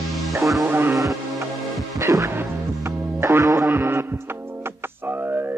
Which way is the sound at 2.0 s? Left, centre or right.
Right.